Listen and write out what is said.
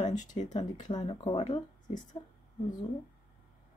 Da entsteht dann die kleine Kordel, siehst du? So.